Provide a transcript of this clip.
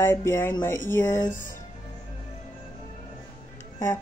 Behind my ears. I